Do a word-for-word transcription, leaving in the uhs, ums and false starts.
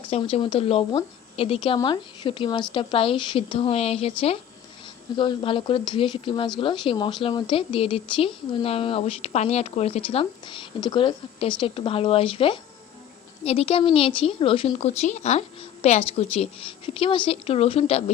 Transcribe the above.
এক চামচের মতো লবণ। এদিকে আমার শুটকি মাছটা প্রায় সিদ্ধ হয়ে এসেছে। ভালো করে ধুয়ে শুটকি মাছগুলো সেই মশলার মধ্যে দিয়ে দিচ্ছি। মানে আমি অবশ্যই পানি অ্যাড করে রেখেছিলাম, এতে করে টেস্টটা একটু ভালো আসবে। এদিকে আমি নিয়েছি রসুন কুচি আর পেঁয়াজ কুচি। শুটকি মাছে একটু রসুনটা।